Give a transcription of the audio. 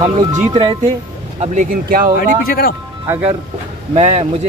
हम लोग जीत रहे थे, अब लेकिन क्या होगा पीछे करो। अगर मुझे।